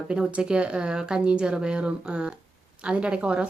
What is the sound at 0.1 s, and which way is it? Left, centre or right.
A woman's voice, right.